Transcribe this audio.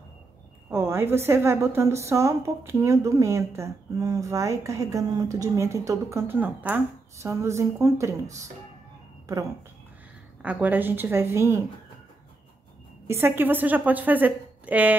Ó, aí você vai botando só um pouquinho do menta, não vai carregando muito de menta em todo canto não, tá? Só nos encontrinhos. Pronto. Agora, a gente vai vir... Isso aqui você já pode fazer.